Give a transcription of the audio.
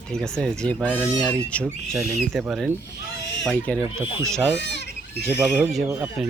ঠিক আছে, যে বাইরে নিয়ে আর ইচ্ছুক চাইলে নিতে পারেন, পাইকারি অর্থাৎ খুচরা যেভাবে হোক যেভাবে আপনি।